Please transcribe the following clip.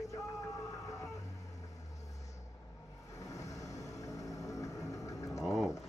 No.